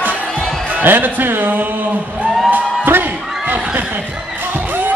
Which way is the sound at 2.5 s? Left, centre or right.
Right.